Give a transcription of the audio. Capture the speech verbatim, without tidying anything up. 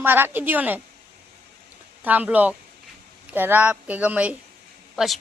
રાખી દ્યો ને થાંભલો કે રાપ કે ગમે ઈ. પછી.